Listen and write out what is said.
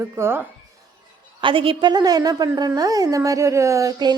இருக்கும். அதுக்கு இப்போல்லாம் நான் என்ன பண்ணுறேன்னா, இந்த மாதிரி ஒரு கிளீனிங்.